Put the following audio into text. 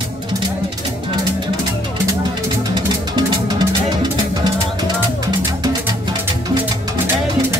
(no speech)